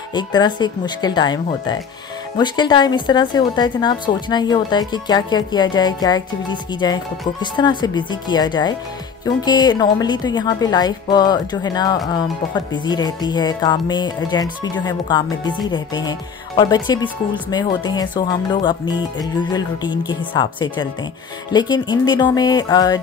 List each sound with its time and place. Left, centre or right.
0.1 s speech: centre